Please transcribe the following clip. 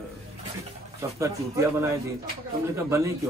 सबका चूतिया बनाए थे। तो हमने कहा बने क्यों?